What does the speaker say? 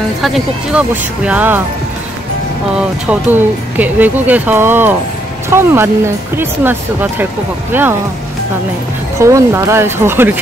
사진 꼭 찍어보시고요. 저도 이렇게 외국에서 처음 맞는 크리스마스가 될 것 같고요. 그다음에 더운 나라에서 이렇게.